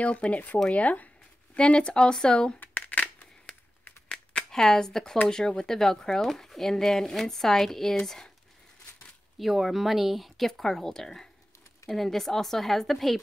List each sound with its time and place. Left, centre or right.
0.0 s speech: left
0.7 s a sound: left
1.6 s speech: left
2.6 s shuffling cards: left
4.5 s speech: centre
9.4 s speech: centre